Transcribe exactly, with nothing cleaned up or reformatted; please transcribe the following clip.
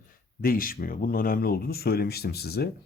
Değişmiyor. Bunun önemli olduğunu söylemiştim size.